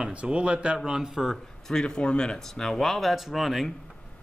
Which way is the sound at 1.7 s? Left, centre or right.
Centre.